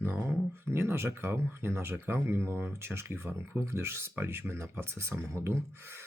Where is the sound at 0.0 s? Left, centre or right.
Right.